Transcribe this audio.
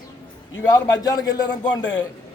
ఈవేళ మధ్యాహ్నం వెళ్ళారనుకోండి.